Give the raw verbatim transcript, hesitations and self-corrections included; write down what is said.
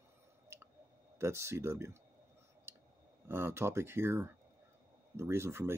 That's C W. Uh, topic here, the reason for making